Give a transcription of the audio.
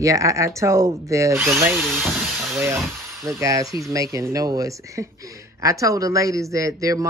Yeah, I told the ladies, well, look, guys, he's making noise. I told the ladies that their